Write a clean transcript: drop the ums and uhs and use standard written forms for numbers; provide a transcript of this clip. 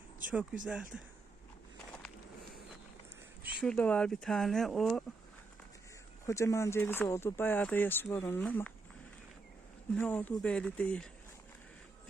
Çok güzeldi. Şurada var bir tane. O kocaman ceviz oldu. Bayağı da yaşı var onun ama ne olduğu belli değil.